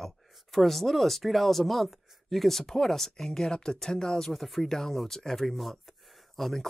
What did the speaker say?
For as little as $3 a month, you can support us and get up to $10 worth of free downloads every month,